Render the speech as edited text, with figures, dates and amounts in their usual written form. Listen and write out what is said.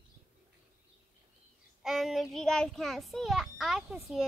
And if you guys can't see it, I can see it.